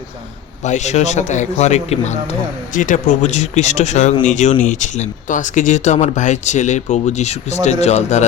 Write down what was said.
বা ঈশ্বরের সাথে এক হওয়ার একটি মাধ্যম, যেটা প্রভু যীশু খ্রিস্ট স্বয়ং নিজেও নিয়েছিলেন। তো আজকে যেহেতু আমার ভাইয়ের ছেলে প্রভু যীশু খ্রিস্টের জলধারা।